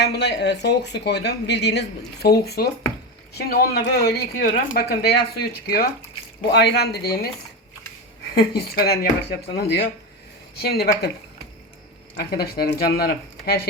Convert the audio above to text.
Ben buna soğuk su koydum. Bildiğiniz soğuk su. Şimdi onunla böyle yıkıyorum. Bakın beyaz suyu çıkıyor. Bu ayran dediğimiz. Yusuf Eren yavaş yapsana diyor. Şimdi bakın. Arkadaşlarım, canlarım. Her şey.